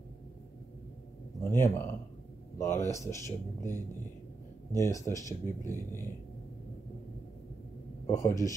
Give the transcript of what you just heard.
No nie ma. No ale jesteście biblijni. Nie jesteście biblijni. Pochodzicie.